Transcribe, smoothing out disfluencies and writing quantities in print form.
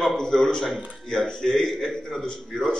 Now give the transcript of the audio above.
Που θεωρούσαν οι αρχαίοι έρχεται να το συμπληρώσει.